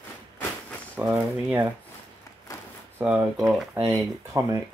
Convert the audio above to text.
So yeah. So I got a comic.